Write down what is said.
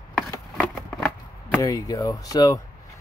There you go. So